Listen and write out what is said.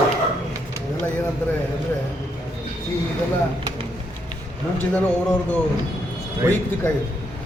ಇದೆಲ್ಲ ಏನಂತಾರೆ ಅಂದರೆ, ಇದೆಲ್ಲ ಮುಂಚಿಂದಲೂ ಅವ್ರವ್ರದ್ದು ವೈಯಕ್ತಿಕ ಇದು.